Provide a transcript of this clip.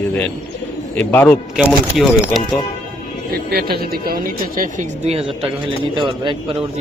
দেন এই বারুদ কেমন কি হবে ওখান তো? এই পেয়ারটা যদি কেউ নিতে চায় ফিক্স 2000 টাকা হলে নিতে পারবে, একবারে।